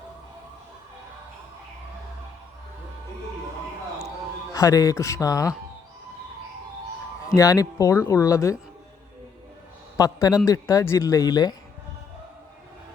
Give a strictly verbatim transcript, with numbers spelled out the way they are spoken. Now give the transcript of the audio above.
ഹരേ കൃഷ്ണ. ഞാനിപ്പോൾ ഉള്ളത് പത്തനംതിട്ട ജില്ലയിലെ.